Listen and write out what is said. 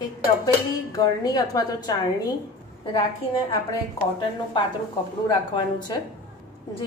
એક તપેલી, ગળણી અથવા તો ચાળણી રાખીને આપણે કોટનનું પાતળું કપડું રાખવાનું છે. જે